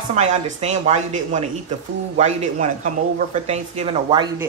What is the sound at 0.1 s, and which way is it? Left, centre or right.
A woman's voice, right.